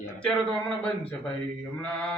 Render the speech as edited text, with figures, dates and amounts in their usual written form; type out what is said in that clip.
અત્યારે તો હમણાં બંધ છે ભાઈ, હમણાં.